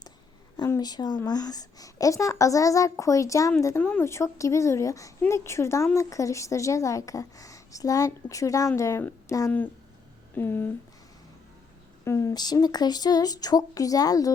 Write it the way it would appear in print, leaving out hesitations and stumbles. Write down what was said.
Ama bir şey olmaz. Hepsinden azar azar koyacağım dedim ama çok gibi duruyor. Şimdi kürdanla karıştıracağız arkadaşlar. Kürdan diyorum. Yani, şimdi karıştırıyoruz. Çok güzel.